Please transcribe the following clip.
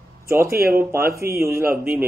चौथी एवं पांचवी योजना अवधि में।